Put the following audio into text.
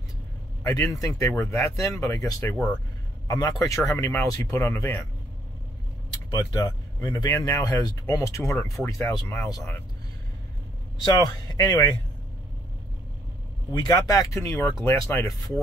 I didn't think they were that thin, but I guess they were. I'm not quite sure how many miles he put on the van. But, I mean, the van now has almost 240,000 miles on it. So, anyway, we got back to New York last night at 4